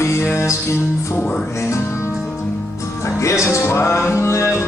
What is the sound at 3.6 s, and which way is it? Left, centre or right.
Music, left.